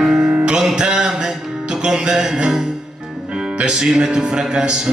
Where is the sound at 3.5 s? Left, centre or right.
Centre.